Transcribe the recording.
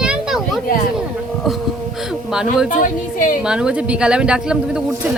মানু বলছে বিকালে আমি ডাকলাম তুমি তো উঠছিলে।